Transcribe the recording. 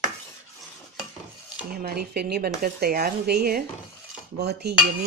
ये हमारी फिरनी बनकर तैयार हो गई है, बहुत ही यमी।